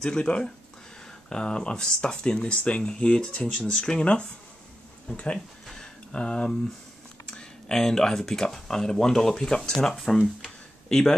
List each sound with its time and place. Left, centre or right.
0.0 s speech: left
5.7 s a sound: centre
7.2 s speech: centre